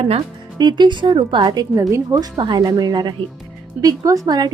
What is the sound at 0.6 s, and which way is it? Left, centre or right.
A woman's voice, right.